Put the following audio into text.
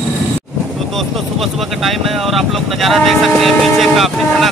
तो दोस्तों सुबह सुबह का टाइम है और आप लोग नज़ारा देख सकते हैं, पीछे काफ़ी घना।